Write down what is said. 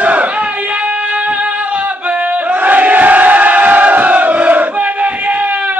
Hey, Yellow Bird! Hey, Yellow Bird! We're the